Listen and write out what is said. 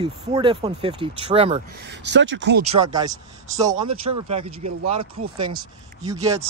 Ford F-150 Tremor. Such a cool truck, guys. So on the Tremor package, you get a lot of cool things. You get